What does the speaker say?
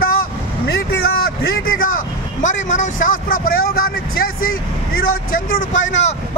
మీటిగా ధీటిగా మరి మనం శాస్త్ర ప్రయోగాన్ని చేసి ఈరోజు చంద్రుడి పైన.